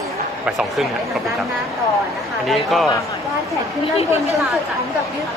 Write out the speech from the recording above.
บ่าย 2 ครึ่งนะขอบคุณครับ ด้านหน้าก่อนนะคะ อันนี้ก็ วาดแขนขึ้นด้านบนจนสุดพร้อมกับยืด